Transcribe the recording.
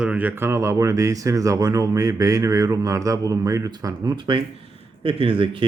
Önce kanala abone değilseniz abone olmayı, beğeni ve yorumlarda bulunmayı lütfen unutmayın. Hepinize